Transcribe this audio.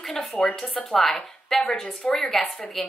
You can afford to supply beverages for your guests for the game.